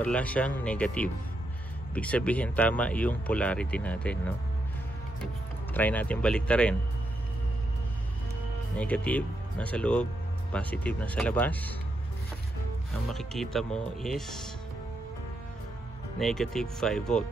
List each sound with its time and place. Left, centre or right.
0.0 s speech: centre
5.2 s speech: centre
8.7 s speech: centre
13.1 s speech: centre
16.2 s speech: centre